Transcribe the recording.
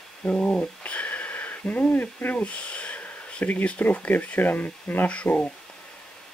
Вот. Ну и плюс с регистровкой я вчера нашел.